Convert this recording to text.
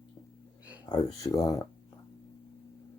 아저씨가.